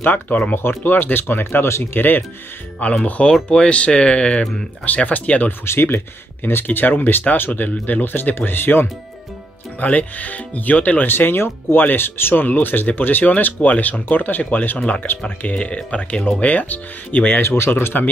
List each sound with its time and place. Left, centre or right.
0.0 s speech: left
0.6 s speech: left
1.3 s speech: left
2.8 s speech: left
4.8 s speech: left
5.7 s speech: left
9.8 s speech: left
11.1 s speech: left
11.8 s speech: left
14.4 s speech: left
15.5 s speech: left
17.4 s speech: left
17.6 s speech: left